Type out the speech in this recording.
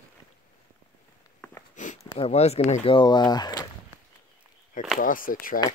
I was gonna go across the track.